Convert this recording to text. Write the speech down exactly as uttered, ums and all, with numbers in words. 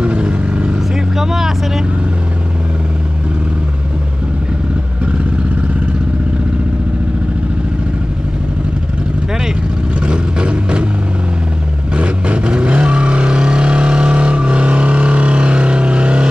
Sim, fica massa, né? Pera aí.